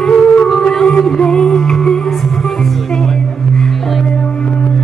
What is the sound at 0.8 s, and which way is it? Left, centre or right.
Music, centre.